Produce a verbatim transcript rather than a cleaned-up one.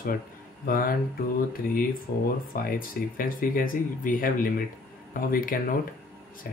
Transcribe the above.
What? one, two, three, four, five, six. Friends, we can see we have limit. Now we cannot send.